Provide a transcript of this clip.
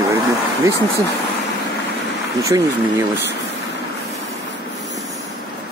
Лестницы. Ничего не изменилось.